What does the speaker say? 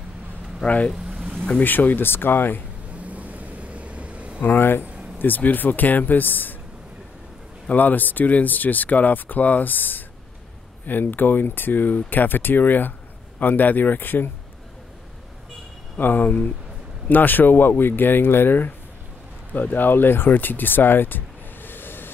Right, let me show you the sky. Alright, this beautiful campus. A lot of students just got off class and going to cafeteria on that direction. Not sure what we're getting later, but I'll let her to decide.